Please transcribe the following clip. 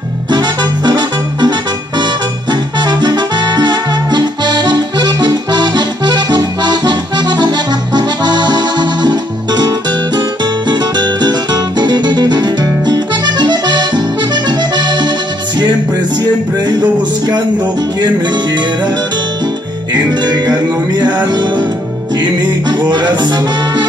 Siempre, siempre he ido buscando quien me quiera, entregando mi alma y mi corazón.